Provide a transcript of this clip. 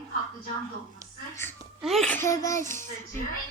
Patlıcan dolması. Arkadaş.